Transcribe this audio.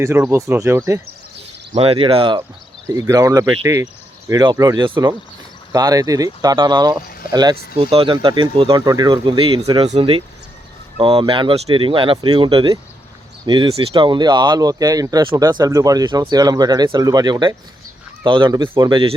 CC road పోస్తున్నారు కాబట్టి మన అయితే ఇక్కడ ఈ గ్రౌండ్లో పెట్టి వీడియో అప్లోడ్ చేస్తున్నాం. కార్ అయితే ఇది టాటా నానో ఎల్ఎక్స్, 2013, 2020 వరకు ఉంది. ఇన్సూరెన్స్ ఉంది. మాన్యువల్ స్టీరింగ్ అయినా ఫ్రీగా ఉంటుంది. మ్యూజిక్ సిస్టమ్ ఉంది. All okay. Interest ఉంటే సెల్ఫ్ డిపాజిట్ చేసినాం. సీరియల్ నెంబర్ పెట్టండి. సెల్ఫ్ డిపాజిట్ చేయకుంటే ₹1000 ఫోన్పే చేసి.